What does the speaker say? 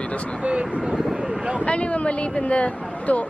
Doesn't it? Only when we're leaving the dock.